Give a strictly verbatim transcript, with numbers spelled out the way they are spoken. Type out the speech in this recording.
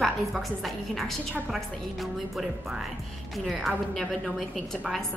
About these boxes that you can actually try products that you normally wouldn't buy. You know, I would never normally think to buy some.